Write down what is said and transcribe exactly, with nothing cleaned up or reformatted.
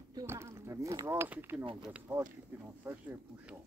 تو هم. تمیز راست کنم، دستخواش کنم، فرش پوشم.